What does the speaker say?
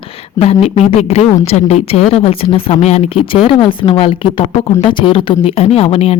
దాన్ని మీ దగ్గరే ఉంచండి, చేరవలసిన సమయానికి చేరవలసిన వాళ్ళకి తప్పకుండా చేరుతుంది అని అవని.